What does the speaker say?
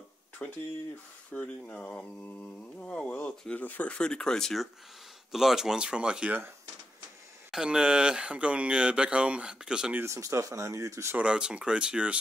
20, 30, no, oh well, there's 30 crates here. The large ones from IKEA. And I'm going back home because I needed some stuff and I needed to sort out some crates here.